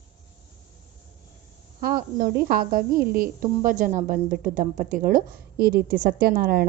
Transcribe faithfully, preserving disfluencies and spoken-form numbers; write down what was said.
ಹಾ ನೋಡಿ, ಹಾಗಾಗಿ ಇಲ್ಲಿ ತುಂಬ ಜನ ಬಂದುಬಿಟ್ಟು ದಂಪತಿಗಳು ಈ ರೀತಿ ಸತ್ಯನಾರಾಯಣ.